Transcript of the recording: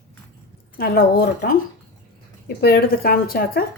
நல்லா ஊறட்டும். இப்போ எடுத்து காமிச்சாக்கா.